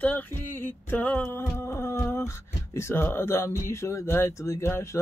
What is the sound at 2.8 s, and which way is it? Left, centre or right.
Speech, left.